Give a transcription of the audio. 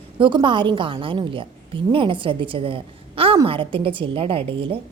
നോക്കുമ്പോൾ ആരെയും കാണാനുമില്ല. പിന്നെയാണ് ശ്രദ്ധിച്ചത്, ആ മരത്തിന്റെ ചില്ലയുടെ ഇടയിൽ.